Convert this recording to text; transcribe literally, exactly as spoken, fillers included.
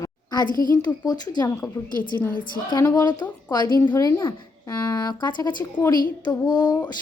আজকে কিন্তু প্রচুর জামা কাপড় কেচে নিয়েছি। কেন বলো তো? কয়দিন ধরে না কাছাকাছি করি, তবুও।